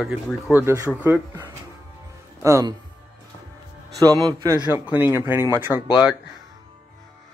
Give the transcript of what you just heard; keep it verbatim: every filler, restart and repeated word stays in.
I could record this real quick. Um, so I'm gonna finish up cleaning and painting my trunk black.